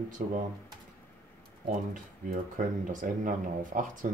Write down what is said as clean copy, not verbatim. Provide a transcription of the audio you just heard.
Sogar. Und wir können das ändern auf 18